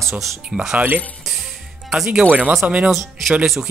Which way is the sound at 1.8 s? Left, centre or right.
Centre.